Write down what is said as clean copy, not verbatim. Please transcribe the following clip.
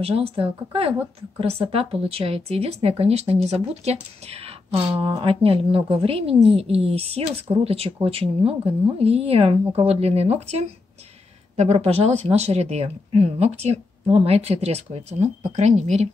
Пожалуйста, какая вот красота получается. Единственное, конечно, незабудки отняли много времени и сил, скруточек очень много. Ну и у кого длинные ногти, добро пожаловать в наши ряды. Ногти ломаются и трескаются. Ну, по крайней мере,